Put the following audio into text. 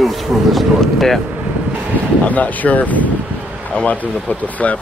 Through this door. Yeah. I'm not sure if I want them to put the flap.